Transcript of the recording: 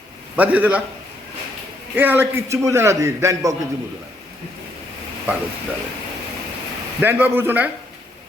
বাদিয়ে দিলা। এ হালা কিচ্ছু বোঝে না, দিয়ে ডাইন পাও কিছু বোঝে না, পাগল ডালে ডাইন পা বুঝো না।